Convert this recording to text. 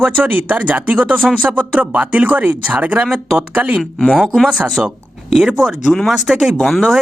বছরই তার জাতিগত শংসাপত্র বাতিল করে ঝাড়গ্রামের তৎকালীন মহকুমা শাসক। এরপর জুন মাস থেকেই বন্ধ হয়ে